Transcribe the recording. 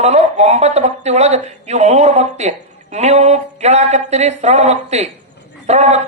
ನೋಡೋಣ. 9 ಭಕ್ತಿ ಒಳಗ ಇವು 3 ಭಕ್ತಿ ನೀವು ಕೇಳಾಕತ್ತೀರಿ. ಶ್ರವಣ ಭಕ್ತಿ, ಶ್ರವಣ ಭಕ್ತಿ.